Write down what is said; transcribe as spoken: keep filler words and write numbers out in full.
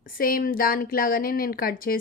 Same దానికి లాగానే నేను కట్ చేసి.